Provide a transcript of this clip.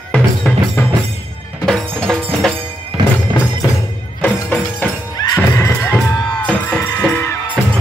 (no speech)